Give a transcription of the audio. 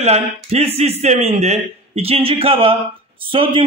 Pil sisteminde ikinci kaba sodyum